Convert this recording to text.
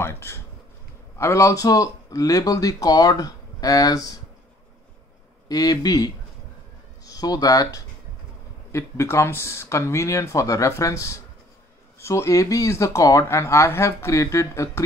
I will also label the chord as AB so that it becomes convenient for the reference. So AB is the chord, and I have created a